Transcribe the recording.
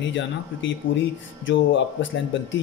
नहीं जाना, क्योंकि ये पूरी जो आपके पास लेंथ बनती।